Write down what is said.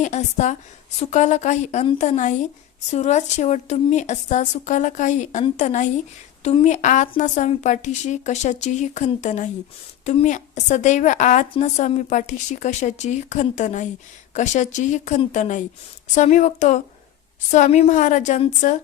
असता, सुखाला काही अंत नाही. सुरुवात शेवट तुम्ही असता, सुखाला काही अंत नाही. तुम्ही आहात ना स्वामी पाठीशी, कशाचीही खंत नाही. तुम्ही सदैव आहात ना स्वामी पाठीशी, कशाचीही खंत नाही, कशाचीही खंत नाही. स्वामी भक्तो, स्वामी महाराजांचं.